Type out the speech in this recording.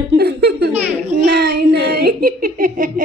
ନାଇଁ, ନାଇଁ।